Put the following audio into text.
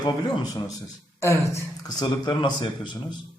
Yapabiliyor musunuz siz? Evet. Kısırlıkları nasıl yapıyorsunuz?